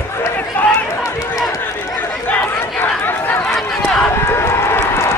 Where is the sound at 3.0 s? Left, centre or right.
Left.